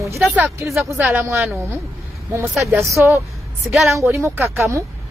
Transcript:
Tasobola kukkiriza kuzaala mwana omu mu musajja. So sigala ng'oli mukkakkamu.